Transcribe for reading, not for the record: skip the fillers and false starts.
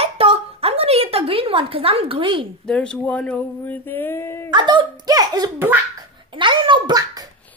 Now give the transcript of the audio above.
I'm gonna get the green one because I'm green. There's one over there. I don't get it's black, and I don't know black.